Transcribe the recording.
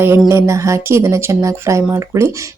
ಎಣ್ಣೆನ ಹಾಕಿ ಇದನ್ನು ಚೆನ್ನಾಗಿ ಫ್ರೈ ಮಾಡ್ಕೊಳ್ಳಿ.